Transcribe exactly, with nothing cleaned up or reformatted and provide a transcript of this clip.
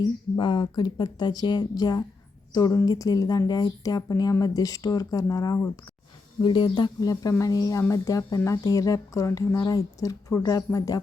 बा कढीपत्ताचे ज्या तोडून घेतलेले दांडे आहेत ते आपण यामध्ये स्टोअर करणार आहोत. व्हिडिओ दाखवल्याप्रमाणे यामध्ये आपण आता हे रॅप करून ठेवणार आहेत. तर फूड रॅपमध्ये.